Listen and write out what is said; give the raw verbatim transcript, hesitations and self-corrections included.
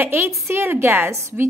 The H C L gas which